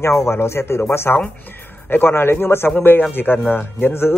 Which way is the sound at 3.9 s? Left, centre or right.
Left.